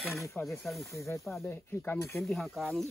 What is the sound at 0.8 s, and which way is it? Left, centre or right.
Speech, left.